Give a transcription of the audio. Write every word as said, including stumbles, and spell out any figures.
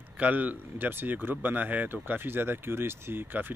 कल जब से ये ग्रुप बना है तो काफ़ी ज़्यादा क्यूरीज थी, काफ़ी।